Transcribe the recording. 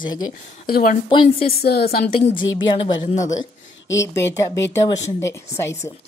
Okay, 1.6 something GB ആണ് വരുന്നത് ഈ ബേറ്റ വെർഷന്റെ സൈസ്.